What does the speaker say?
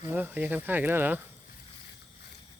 เออพญาคันคากอีกแล้วเหรอ?